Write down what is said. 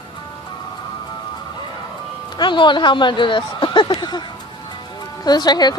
I'm going how I'm going to do this. This right here.